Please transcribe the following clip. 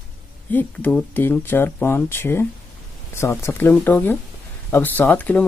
1 2 3 4 5 6 7, 7 kilometre हो गया। अब 7 किलोमीटर।